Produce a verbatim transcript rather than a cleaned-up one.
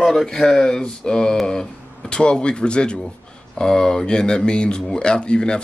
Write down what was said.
Product has uh, a twelve week residual. Uh, again, that means after, even after